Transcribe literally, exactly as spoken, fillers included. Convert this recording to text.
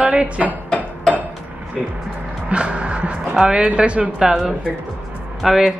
La leche? Sí. A ver el resultado. Perfecto. A ver.